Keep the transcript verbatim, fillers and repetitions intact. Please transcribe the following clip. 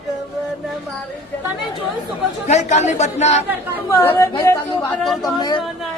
તમે જોઈ શકો છો. ગઈકાલની ઘટના, ગઈકાલની વાત કરું તમને.